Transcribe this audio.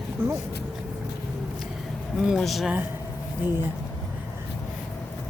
Ну, може, і.